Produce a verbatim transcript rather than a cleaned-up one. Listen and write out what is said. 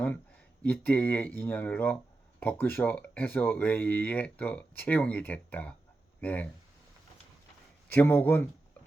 이때의 인연으로 버크셔 해서웨이에 또 채용이 됐다. 네. 제목은.